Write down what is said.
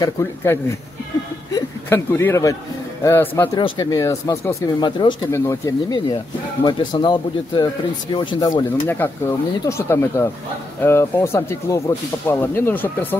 Конкурировать с матрешками, с московскими матрешками, но тем не менее, мой персонал будет, в принципе, очень доволен. У меня как, у меня не то, что там это, по усам текло, в рот не попало. Мне нужно, чтобы персонал